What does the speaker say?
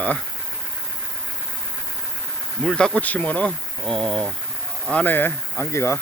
물 닫고 치면은 안에 안개가.